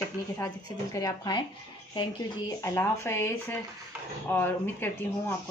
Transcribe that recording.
चटनी के साथ जिससे दिल करे आप खाएँ। Thank you जी, अल्लाह हाफ़िज़। और उम्मीद करती हूँ आपको।